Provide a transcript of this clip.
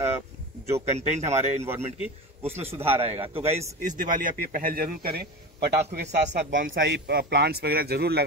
जो कंटेंट हमारे एनवायरनमेंट की उसमें सुधार आएगा। तो गाइस इस दिवाली आप ये पहल जरूर करें, पटाखों के साथ साथ बॉन्साई प्लांट्स वगैरह जरूर लगाएं।